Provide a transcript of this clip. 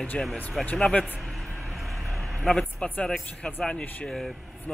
Znajdziemy. Słuchajcie, nawet spacerek, przechadzanie się w